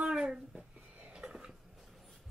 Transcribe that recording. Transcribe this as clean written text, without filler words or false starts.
Arm.